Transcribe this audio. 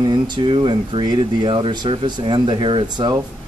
Into and created the outer surface and the hair itself.